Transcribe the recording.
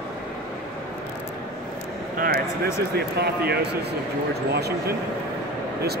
All right, so this is the Apotheosis of George Washington. This